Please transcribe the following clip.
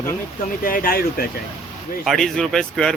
कमीत कमी ते आहे 2.5 रुपयाचे आहे. 2.5 रुपये स्क्वेअर.